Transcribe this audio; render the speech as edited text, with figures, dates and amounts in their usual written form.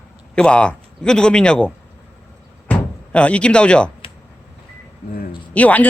이거 봐. 이거 누가 믿냐고. 입김 나오죠? 네. 이게 완전.